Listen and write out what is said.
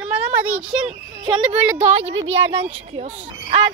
Tırmanamadığı için şu anda böyle dağ gibi bir yerden çıkıyoruz.